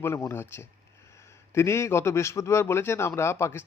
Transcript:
বলে মনে হচ্ছে। তিনি গত বৃহস্পতিবার বলেছেন, আমরা পাকিস্তান।